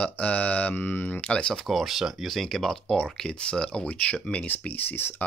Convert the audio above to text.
Unless, of course, you think about orchids, of which many species